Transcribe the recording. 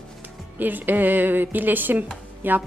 Bir birleşim.